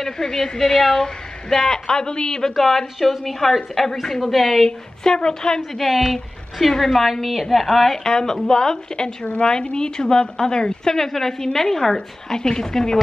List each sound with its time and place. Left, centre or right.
0.0 s a woman's voice: centre
2.5 s a woman's voice: centre
4.6 s a woman's voice: centre
5.6 s a woman's voice: centre
8.0 s a woman's voice: centre